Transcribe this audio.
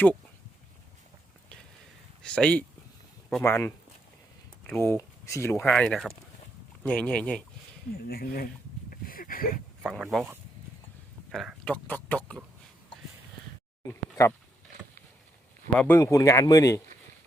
จุ ไซส์ ประมาณ โล 4 โล 5 นี่นะครับ ใหญ่ใหญ่ใหญ่ ฟังมันเว้าครับ นะจอกจอกจอกอยู่ ครับ มาเบิ้งผลงานมื้อนี่